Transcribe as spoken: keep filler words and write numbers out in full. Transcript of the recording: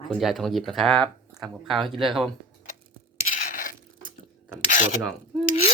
คุณยายทองหยิบนะครับทำกับข้าวให้กินเลยครับผม ทำตัวพี่น้อง